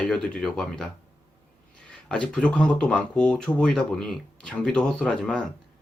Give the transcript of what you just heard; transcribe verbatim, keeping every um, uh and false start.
알려드리려고 합니다. 아직 부족한 것도 많고 초보이다 보니 장비도 허술하지만.